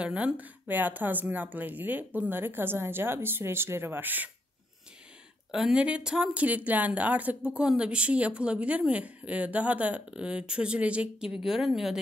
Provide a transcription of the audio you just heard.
Veya tazminatla ilgili bunları kazanacağı bir süreçleri var. Önleri tam kilitlendi. Artık bu konuda bir şey yapılabilir mi? Daha da çözülecek gibi görünmüyor.